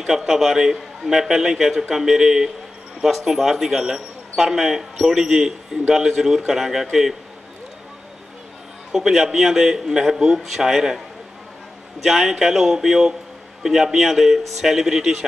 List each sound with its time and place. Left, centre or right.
0.0 s a man's voice: centre
8.9 s a man's voice: centre
12.0 s a man's voice: centre